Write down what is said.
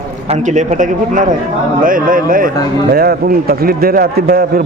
आणखी लय फटाके फुटणार आहे, लय लय लय. भैया, तुम तकलीफ दे रहे आतिफ भैया, फिर.